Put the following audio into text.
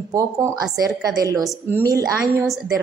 Poco acerca de los 1000 años de.